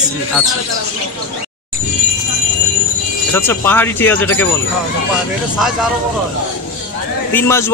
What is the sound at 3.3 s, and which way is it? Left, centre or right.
Speech, centre.